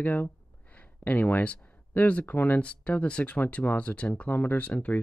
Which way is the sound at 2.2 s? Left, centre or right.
Left.